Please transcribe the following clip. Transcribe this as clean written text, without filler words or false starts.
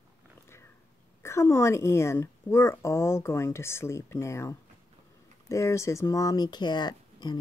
Come on in. We're all going to sleep now. There's his mommy cat and